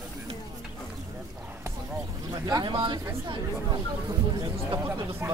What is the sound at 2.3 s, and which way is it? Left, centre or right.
Speech, right.